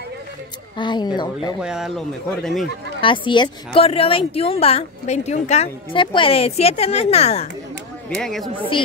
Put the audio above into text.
Ay, no. Pero yo voy a dar lo mejor de mí. Así es. Corrió 21, va. 21K. Se puede. 7 no es nada. Bien, es un poquito.